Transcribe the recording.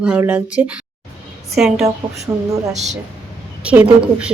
ভালো লাগছে। সেন্টটাও খুব সুন্দর আসছে, খেতেও খুব।